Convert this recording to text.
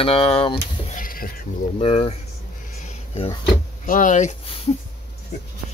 And my little mirror. Yeah. Hi.